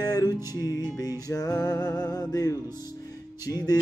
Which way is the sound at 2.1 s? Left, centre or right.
Left.